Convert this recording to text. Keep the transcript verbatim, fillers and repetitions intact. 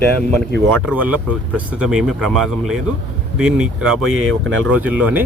మనకి వాటర్ వల్ల ప్ర- ప్రస్తుతం ఏమీ ప్రమాదం లేదు. దీన్ని రాబోయే ఒక నెల రోజుల్లోనే.